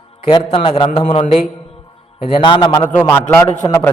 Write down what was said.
కీర్తనల గ్రంథము నుండి ఈ దినాన మనతో మాట్లాడుచున్న.